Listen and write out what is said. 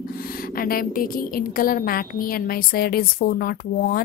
And I'm taking InColor Matte Me and my shade is 401.